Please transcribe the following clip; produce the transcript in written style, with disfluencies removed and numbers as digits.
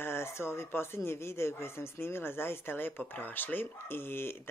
su ovi poslednji videi koje sam snimila zaista lepo prošli i